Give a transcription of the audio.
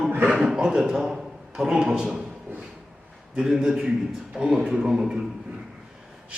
Yani adeta paramparça oldu. Dilinde tüy bitti. Anlatıyor, anlatıyor, bitmiyor.